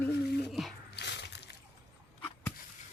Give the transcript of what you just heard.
นี่นี่นี่